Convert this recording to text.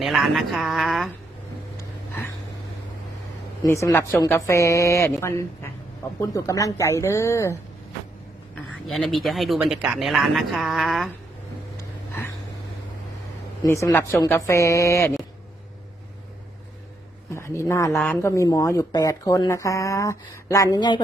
ในร้านนะคะ นี่สำหรับชงกาแฟนี่มันค่ะขอบคุณทุกกำลังใจเด้อ ยายนาบีจะให้ดูบรรยากาศในร้านนะคะ นี่สำหรับชงกาแฟนี่ อันนี้หน้าร้านก็มีหมออยู่8 คนนะคะร้านใหญ่ๆ